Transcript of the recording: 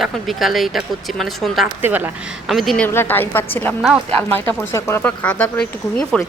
এখন বিকালে এটা করছি, মানে রাত্রেবেলা। আমি দিনের বেলা টাইম পাচ্ছিলাম না, আলমারিটা পরিষ্কার করার পর খাওয়া দাওয়ার পরে একটু ঘুমিয়ে পড়েছি।